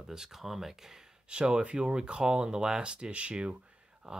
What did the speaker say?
This comic. So if you'll recall in the last issue,